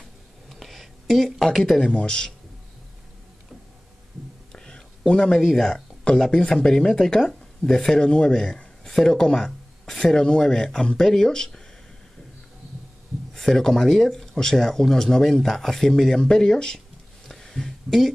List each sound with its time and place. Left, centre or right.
0.5 s a sound: centre
2.0 s speech: centre
4.5 s whispering: centre
6.3 s speech: centre
13.3 s speech: centre
17.3 s a sound: centre